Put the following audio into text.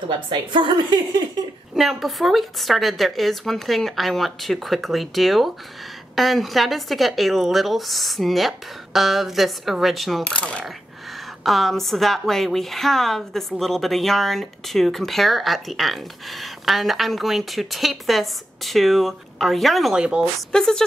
The website for me. Now, before we get started, there is one thing I want to quickly do, and that is to get a little snip of this original color. So that way we have this little bit of yarn to compare at the end. And I'm going to tape this to our yarn labels. This is just